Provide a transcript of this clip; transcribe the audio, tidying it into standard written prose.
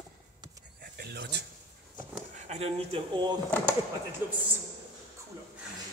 A lot. I don't need them all, but it looks cooler.